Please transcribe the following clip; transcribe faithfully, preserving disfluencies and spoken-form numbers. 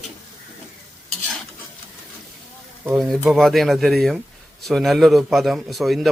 இப்போ பார்த்தீங்கன்னா தெரியும். ஸோ நல்ல ஒரு பதம். ஸோ இந்த.